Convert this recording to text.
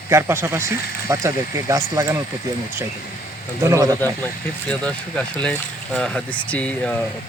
তার পাশাপাশি বাচ্চাদেরকে গাছ লাগানোর প্রতি আমি উৎসাহিত করি। ধন্যবাদ আপনাকে। প্রিয় দর্শক, আসলে হাদিসটি।